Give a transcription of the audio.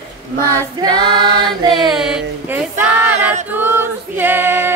Más grande que estar a tus pies.